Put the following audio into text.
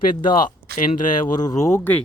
பெத்தா என்ற ஒரு ரோகை.